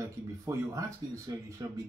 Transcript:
Before your hearts you shall be.